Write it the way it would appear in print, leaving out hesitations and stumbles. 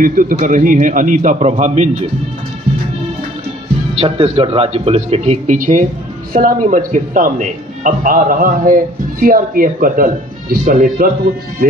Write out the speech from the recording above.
नेतृत्व कर रही हैं अनीता प्रभा मिंज। छत्तीसगढ़ राज्य पुलिस के ठीक पीछे सलामी मंच के सामने अब आ रहा है सीआरपीएफ का दल, जिसका नेतृत्व।